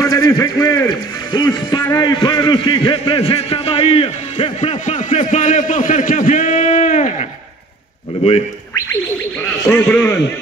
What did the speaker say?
Bandeirinha vem com ele. Os paraibanos que representam a Bahia. É pra fazer valer, Walter Xavier. Valeu, boi. Ô, Bruno.